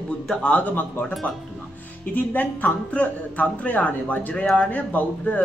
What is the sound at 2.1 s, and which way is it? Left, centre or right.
Speech, left.